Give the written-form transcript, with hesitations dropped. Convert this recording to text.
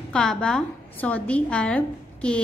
काबा Saudi अरब के।